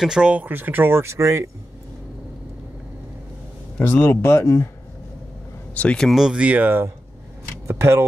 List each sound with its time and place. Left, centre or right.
0.0 s speech: centre
0.3 s speech: right
3.9 s speech: left
5.8 s speech: centre
6.3 s speech: right
7.6 s speech: right